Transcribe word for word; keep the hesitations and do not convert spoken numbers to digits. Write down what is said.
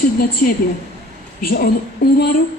Dla ciebie, że On umarł.